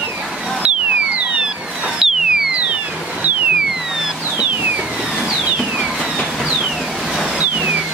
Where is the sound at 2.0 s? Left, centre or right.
Centre.